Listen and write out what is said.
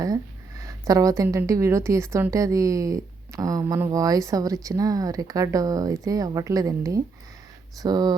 తర్వాత ఏంటంటే వీడియో తీస్తుంటే అది మన వాయిస్ ఎవరిచ్చినా రికార్డ్ అయితే అవ్వట్లేదండి. సో.